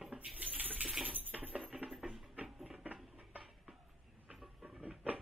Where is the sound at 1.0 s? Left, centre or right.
Right.